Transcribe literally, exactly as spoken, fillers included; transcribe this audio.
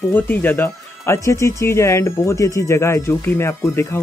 बहुत ही ज़्यादा अच्छी अच्छी चीज़ है एंड बहुत ही अच्छी जगह है जो कि मैं आपको दिखाऊं।